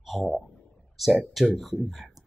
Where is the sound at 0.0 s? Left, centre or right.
Centre.